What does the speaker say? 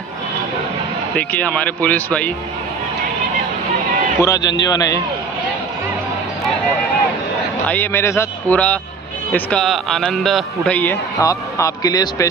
देखिए हमारे पुलिस भाई, पूरा जनजीवन है ये। आइए मेरे साथ पूरा इसका आनंद उठाइए आप, आपके लिए स्पेशल।